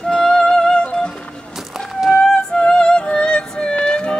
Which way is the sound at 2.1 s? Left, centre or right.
Left.